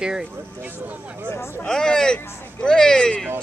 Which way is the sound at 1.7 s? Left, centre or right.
Centre.